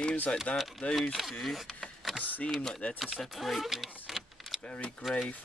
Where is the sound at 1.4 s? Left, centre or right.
Centre.